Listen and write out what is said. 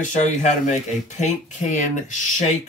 To show you how to make a paint can shaker.